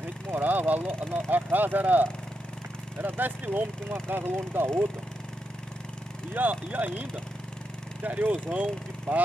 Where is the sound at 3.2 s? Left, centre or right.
Right.